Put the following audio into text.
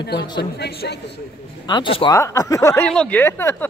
I've just got that. You're not getting it.